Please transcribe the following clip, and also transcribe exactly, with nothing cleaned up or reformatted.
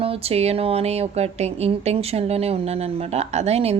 చేయను అని ఒక టె ఇంటెన్షన్లోనే ఉన్నాను అనమాట. అదైనా.